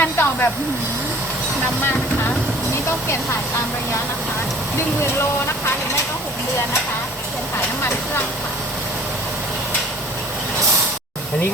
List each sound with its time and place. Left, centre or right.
0.0 s speech: left